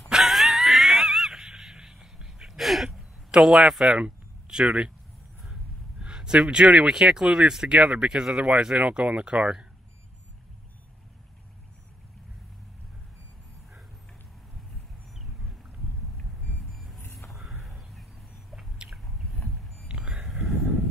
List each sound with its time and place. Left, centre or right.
0.1 s wheeze: centre
4.5 s speech: centre
5.9 s speech: centre
16.2 s reversing beeps: centre
16.8 s vehicle: centre
17.3 s a sound: centre
19.3 s vehicle: left
19.9 s a sound: right
20.2 s a sound: centre